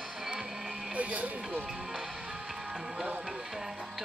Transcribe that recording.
Ay, qué rico.